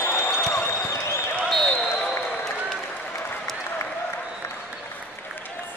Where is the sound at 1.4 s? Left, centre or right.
Centre.